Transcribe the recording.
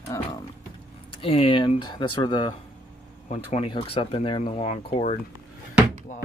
And that's where the 120 hooks up in there in the long cord.